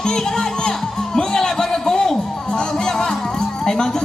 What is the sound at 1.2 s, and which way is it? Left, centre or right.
Music, centre.